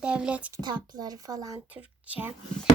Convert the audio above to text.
Devlet kitapları falan Türkçe.